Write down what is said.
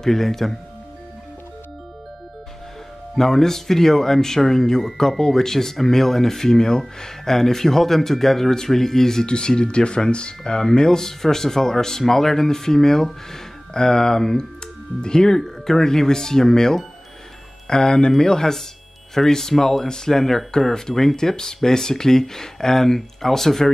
Copulate them. Now in this video I'm showing you a couple, which is a male and a female, and if you hold them together it's really easy to see the difference. Males, first of all, are smaller than the female. Here currently we see a male, and the male has very small and slender curved wingtips basically, and also very